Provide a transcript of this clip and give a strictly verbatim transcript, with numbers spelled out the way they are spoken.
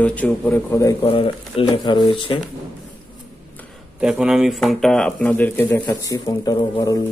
হচ্ছে উপরে খোদাই করার লেখা রয়েছে। তো এখন আমি ফোনটা আপনাদেরকে দেখাচ্ছি, ফোনটার ওভারঅল।